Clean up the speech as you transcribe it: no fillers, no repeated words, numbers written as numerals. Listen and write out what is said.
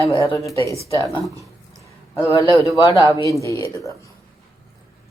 വേറൊരു ടേസ്റ്റാണ്. അതുപോലെ ഒരുപാട് ആവുകയും ചെയ്യരുത്.